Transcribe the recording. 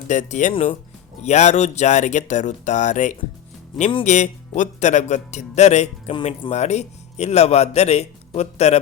ಪದ್ಧತಿಯನ್ನು ಯಾರು ಜಾರಿಗೆ ತರುತ್ತಾರೆ? ನಿಮಗೆ ಉತ್ತರ ಗೊತ್ತಿದ್ದರೆ ಕಮೆಂಟ್ ಮಾಡಿ, ಇಲ್ಲವಾದರೆ ಉತ್ತರ.